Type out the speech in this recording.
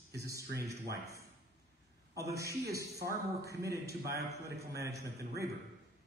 His estranged wife. Although she is far more committed to biopolitical management than Reber.